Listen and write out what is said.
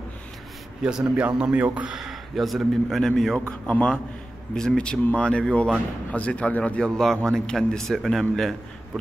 Yazının bir anlamı yok, yazının bir önemi yok ama bizim için manevi olan Hazreti Ali radıyallahu anh'ın kendisi önemli.